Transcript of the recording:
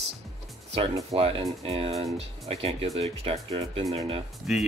Starting to flatten, and I can't get the extractor up in there now. The